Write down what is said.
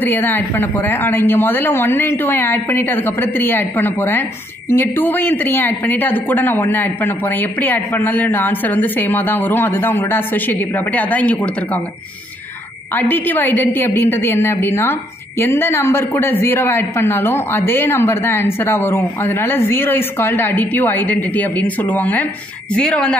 3 தான் ஆட் பண்ண போகிறேன். ஆனால் இங்கே முதல்ல 1 2 ஆட் பண்ணிவிட்டு அதுக்கப்புறம் 3 ஆட் பண்ண போகிறேன். இங்கே 2வையும் 3 ஆட் பண்ணிவிட்டு அது கூட நான் 1 ஆட் பண்ண போகிறேன். எப்படி ஆட் பண்ணாலும் என்னோட ஆன்சர் வந்து சேமாக தான் வரும். அதுதான் உங்களோட அசோசியேட்டிவ் ப்ராப்பர்ட்டி. அதான் இங்கே கொடுத்துருக்காங்க. அடிட்டிவ் ஐடென்டிட்டி அப்படின்றது என்ன அப்படின்னா, எந்த நம்பர் கூட 0 ஆட் பண்ணாலும் அதே நம்பர் தான் ஆன்சராக வரும். அதனால 0 is called additive identity அப்படின்னு சொல்லுவாங்க. 0 வந்து